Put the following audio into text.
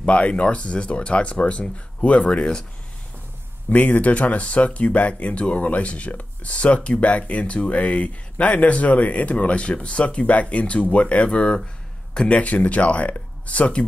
by a narcissist or a toxic person, whoever it is, means that they're trying to suck you back into a relationship, suck you back into a, not necessarily an intimate relationship, suck you back into whatever connection that y'all had, suck you